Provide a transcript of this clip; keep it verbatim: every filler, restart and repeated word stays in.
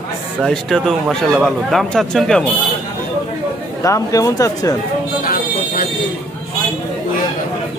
সাইজটা তো মাশাআল্লাহ ভালো। দাম চাচ্ছেন কেমন? দাম কেমন চাচ্ছেন?